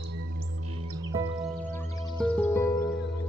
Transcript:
(no speech)